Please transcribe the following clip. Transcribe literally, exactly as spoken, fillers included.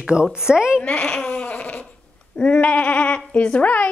Goat say? Meh. Meh is right.